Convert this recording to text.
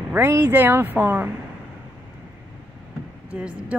Rainy day on the farm. There's the